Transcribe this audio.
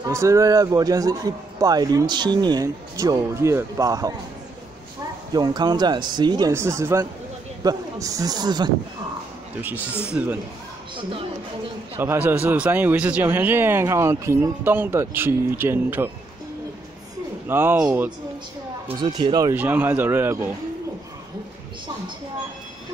我是瑞瑞博，今天是107年9月8号，永康站11点40分，不，14分，对不起，14分。所拍摄是3154金平线看往屏东的区间车，然后我是铁道旅行安排者瑞瑞博。